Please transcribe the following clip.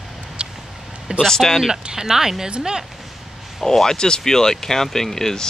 It's the standard 9, isn't it? Oh, I just feel like camping is